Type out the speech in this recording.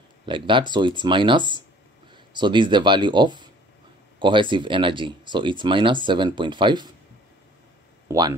Like that. So it's minus. So this is the value of cohesive energy. So it's minus 7.51.